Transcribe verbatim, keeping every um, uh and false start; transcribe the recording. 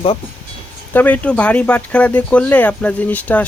তবে একটু ভারী বাটখারা দিয়ে করলে আপনার জিনিসটা।